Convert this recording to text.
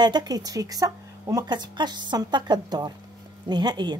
هذا كيتفيكسا وما كتبقاش الصمته كدور نهائيا.